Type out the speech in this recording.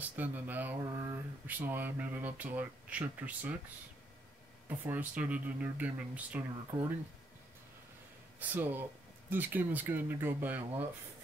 Less than an hour or so, I made it up to like chapter 6 before I started a new game and started recording. So this game is going to go by a lot.